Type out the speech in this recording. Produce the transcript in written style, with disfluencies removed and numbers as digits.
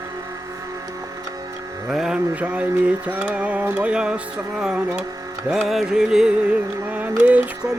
Лем жаль ми тя, моя страно, де желізна міць.